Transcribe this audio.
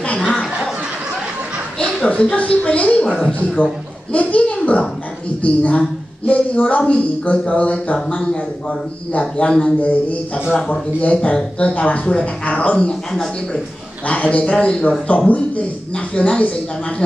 Nada. Entonces yo siempre le digo a los chicos, le tienen bronca a Cristina, le digo los milicos y todo esto, manga de gorila que andan de derecha, toda porquería esta, toda esta basura, esta carroña que anda siempre detrás de los buitres nacionales e internacionales.